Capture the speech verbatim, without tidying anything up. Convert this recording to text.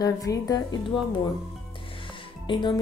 Da vida e do amor. Em nome